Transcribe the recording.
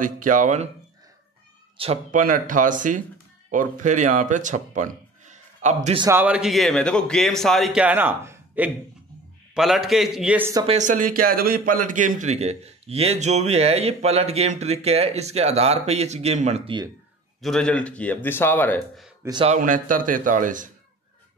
51, 56 88 और फिर यहाँ पे 56। अब दिसावर की गेम है, देखो गेम सारी क्या है ना, एक पलट के, ये स्पेशल ये क्या है, देखो ये पलट गेम ट्रिक है, ये जो भी है ये पलट गेम ट्रिक है, इसके आधार पे ये गेम बनती है जो रिजल्ट की है। अब दिसावर है, दिसावर 69 43।